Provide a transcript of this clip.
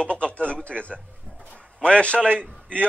Bad qabtaad ugu tegaysaa. Maya, shalay iyo.